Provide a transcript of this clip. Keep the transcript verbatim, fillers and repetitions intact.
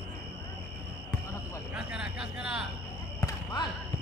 Cáscara, cáscara. Mal.